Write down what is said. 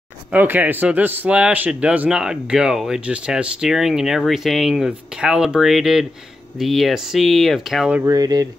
Okay, so this Slash, it does not go. It just has steering and everything. We've calibrated the ESC, I've calibrated.